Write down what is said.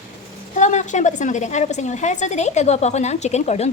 Hello mga kasyembot, isang magandang araw po sa inyo lahat. So today, gagawa po ako ng chicken cordon.